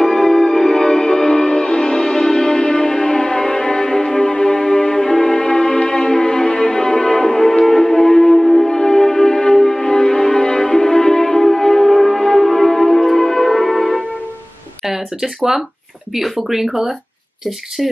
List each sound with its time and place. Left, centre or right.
0.0 s music: centre
10.8 s music: centre
16.2 s speech: centre